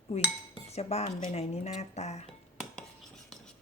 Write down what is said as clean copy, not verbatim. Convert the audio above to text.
อุ้ยจะบ้านไปไหนนี่หน้าตา